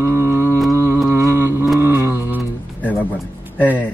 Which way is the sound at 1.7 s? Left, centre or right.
Right.